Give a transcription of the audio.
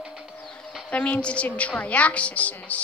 That means it's in Triaxus.